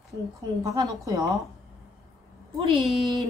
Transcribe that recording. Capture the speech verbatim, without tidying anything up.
콩콩 박아 놓고요. 뿌리.